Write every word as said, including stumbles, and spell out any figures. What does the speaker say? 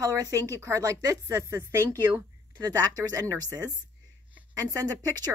Color a thank you card like this that says thank you to the doctors and nurses, and send a picture.